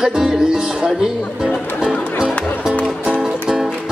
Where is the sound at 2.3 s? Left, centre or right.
Left.